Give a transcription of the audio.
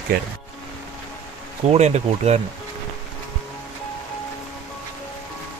ആയിരുന്നു. കൂടെ എന്റെ കൂട്ടുകാരനും.